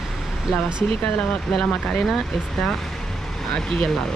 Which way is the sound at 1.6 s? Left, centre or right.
Left.